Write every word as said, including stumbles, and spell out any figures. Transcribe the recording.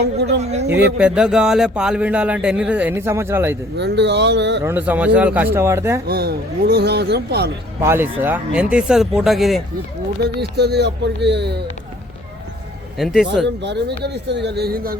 ఇవి పెద్దగా కావాలి, పాలు పిండాలంటే ఎన్ని ఎన్ని సంవత్సరాలు అవుతుంది? రెండు కావాలి. రెండు సంవత్సరాలు కష్టపడితే ఆ, మూడో సంవత్సరం పాలు. పాలు ఇస్తుందా? ఎంత ఇస్తుంది పూటకి ఇది? ఈ పూటకి ఇస్తుంది అప్పటికి. ఎంత ఇస్తుంది? బర్రె ఇస్తుంది ఇక లేచింది.